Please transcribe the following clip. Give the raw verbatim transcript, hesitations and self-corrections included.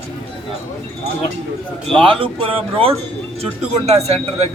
Lalupuram road, Chuttugunta centre దగ్గర.